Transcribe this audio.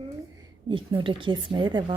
İlknur da kesmeye devam.